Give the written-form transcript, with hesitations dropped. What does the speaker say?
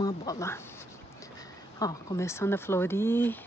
Bola. Ó, começando a florir.